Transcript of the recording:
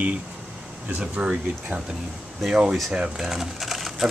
Is a very good company. They always have been. I've